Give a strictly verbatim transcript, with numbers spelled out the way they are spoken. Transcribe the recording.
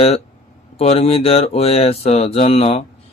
কর্মীদের ওএস জন্য।